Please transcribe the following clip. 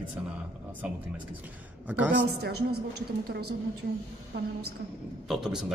Sa na samotný mestský súd. Podal sťažnosť voči tomuto rozhodnutiu, pán Hanuska? Toto by som